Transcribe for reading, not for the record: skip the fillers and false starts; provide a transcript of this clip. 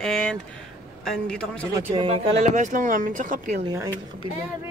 And andito kami sa kotse. Kalalabas lang namin sa kapilya. Ay, sa kapilya.